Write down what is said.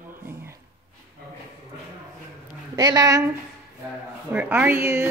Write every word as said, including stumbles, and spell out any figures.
Ayan. Lelang! Where are you?